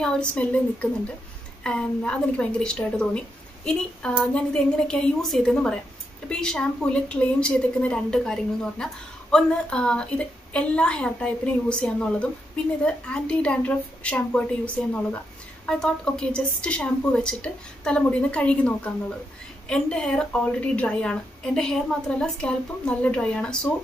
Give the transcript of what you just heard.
ആ ഒരു സ്മെല്ല് നിൽക്കുന്നുണ്ട്. ആൻഡ് അതെനിക്ക് ഭയങ്കര ഇഷ്ടമായിട്ട് തോന്നി. ഇനി ഞാനിത് എങ്ങനെയൊക്കെയാണ് യൂസ് ചെയ്തതെന്ന് പറയാം. ഇപ്പോൾ ഈ ഷാംപൂവിൽ ക്ലെയിം ചെയ്തേക്കുന്ന രണ്ട് കാര്യങ്ങളെന്ന് പറഞ്ഞാൽ, ഒന്ന് ഇത് എല്ലാ ഹെയർ ടൈപ്പിനും യൂസ് ചെയ്യാമെന്നുള്ളതും, പിന്നെ ഇത് anti dandruff shampoo ആയിട്ട് use ചെയ്യാമെന്നുള്ളതാണ്. I thought okay, just shampoo വെച്ചിട്ട് തലമുടിയിൽ നിന്ന് കഴുകി നോക്കാമെന്നുള്ളത്. എന്റെ hair already dry ആണ്. എന്റെ ഹെയർ മാത്രമല്ല സ്കാൽപ്പും നല്ല ഡ്രൈ ആണ്. സോ